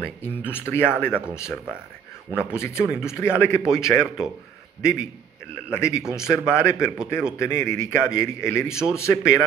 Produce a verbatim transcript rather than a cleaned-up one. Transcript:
Industriale da conservare, una posizione industriale che poi certo devi, la devi conservare per poter ottenere i ricavi e le risorse per